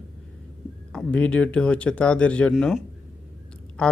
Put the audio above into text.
ভিডিওটি হচ্ছে তাদের জন্য।